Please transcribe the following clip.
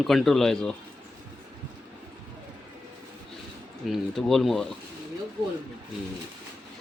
Control व्हायचो. तो गोल. ह्यो गोल.